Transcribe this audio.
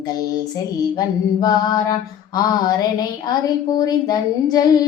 செல்வன் வாரான் ஆரணை அருள் புரிந்தஞ்சல்.